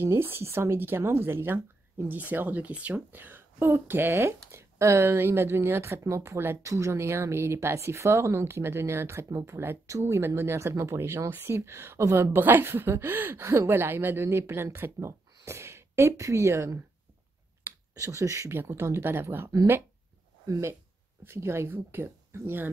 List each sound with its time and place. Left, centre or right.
0.0 s speech: right
9.8 s speech: right
17.6 s finger snapping: right
18.0 s speech: right
18.5 s speech: right
21.2 s speech: right